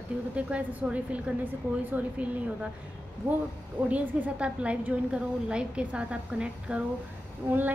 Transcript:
हूँ। तो देखो, ऐसे सॉरी फील करने से कोई सॉरी फील नहीं होता। वो ऑडियंस के साथ आप लाइव ज्वाइन करो, लाइव के साथ आप कनेक्ट करो ऑनलाइन।